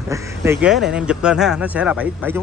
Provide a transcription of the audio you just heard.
Thì ghế này anh em giật lên ha, nó sẽ là 7 7.